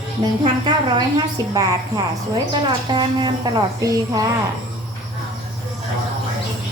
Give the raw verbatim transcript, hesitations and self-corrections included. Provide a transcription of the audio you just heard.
หนึ่งพันเก้าร้อยห้าสิบ บาทค่ะ สวยตลอดกาลงามตลอดปีค่ะ